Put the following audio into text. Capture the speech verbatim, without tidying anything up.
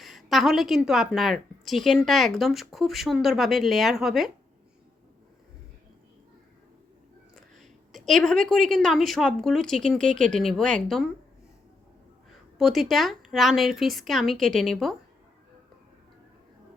তাহলে কিন্তু আপনার চিকেনটা একদম খুব সুন্দরভাবে লেয়ার হবে। এভাবে করে কিন্তু আমি সবগুলো চিকেনকেই কেটে নিব, একদম প্রতিটা রানের পিসকে আমি কেটে নিব।